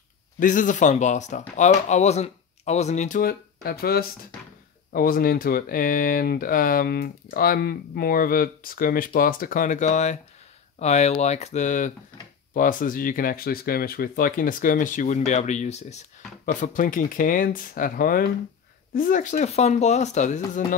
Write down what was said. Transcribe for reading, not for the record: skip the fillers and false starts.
This is a fun blaster. I wasn't into it at first. I wasn't into it, and I'm more of a skirmish blaster kind of guy. I like the blasters you can actually skirmish with. Like in a skirmish, you wouldn't be able to use this. But for plinking cans at home, this is actually a fun blaster. This is a